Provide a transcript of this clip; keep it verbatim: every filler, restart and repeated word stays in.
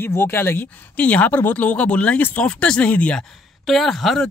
वो क्या लगी कि यहाँ पर बहुत लोगों का बोलना है कि सॉफ्ट टच नहीं दिया। तो यार हर।